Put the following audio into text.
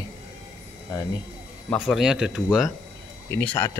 Nah, ini mufflernya ada dua. Ini saat.